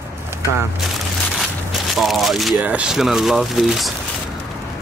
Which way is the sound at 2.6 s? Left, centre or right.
Centre.